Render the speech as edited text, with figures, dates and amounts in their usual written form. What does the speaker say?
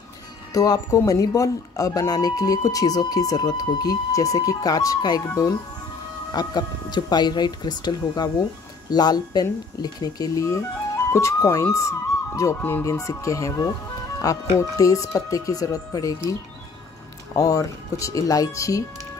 तो आपको money ball बनाने के लिए कुछ चीज़ों की ज़रूरत होगी, जैसे कि कांच का एक बोल, आपका जो पाइराइट क्रिस्टल होगा वो, लाल पेन लिखने के लिए, कुछ कॉइन्स जो अपने इंडियन सिक्के हैं वो, आपको तेज़ पत्ते की ज़रूरत पड़ेगी और कुछ इलायची।